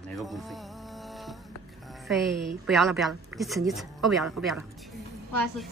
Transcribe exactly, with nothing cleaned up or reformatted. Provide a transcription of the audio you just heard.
那个不肥。肥，不要了不要了，你吃你吃，我不要了我不要了。我还是。